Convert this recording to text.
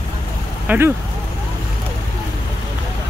Aduh.